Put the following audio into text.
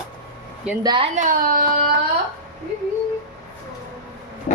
Ganda, no?